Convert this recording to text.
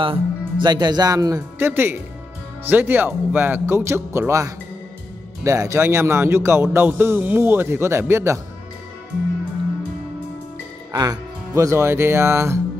Dành thời gian tiếp thị giới thiệu về cấu trúc của loa để cho anh em nào nhu cầu đầu tư mua thì có thể biết được. Vừa rồi thì.